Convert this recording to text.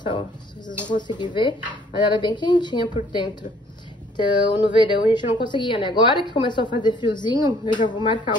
Ó, se vocês vão conseguir ver, mas ela é bem quentinha por dentro. Então, no verão a gente não conseguia, né? Agora que começou a fazer friozinho, eu já vou marcar.